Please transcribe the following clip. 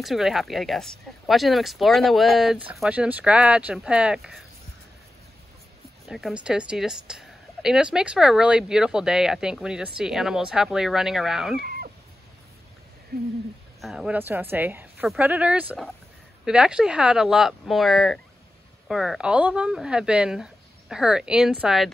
Makes me really happy, I guess. Watching them explore in the woods, watching them scratch and peck. There comes Toasty. Just, you know, this makes for a really beautiful day, I think, when you just see animals happily running around. What else do I want to say? For predators, we've actually had a lot more, or all of them have been hurt inside.